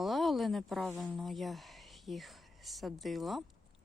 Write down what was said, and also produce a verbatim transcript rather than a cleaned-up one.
Але неправильно я їх садила.